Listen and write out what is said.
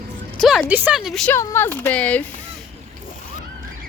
Tuğba düşsen de bir şey olmaz be. Üf.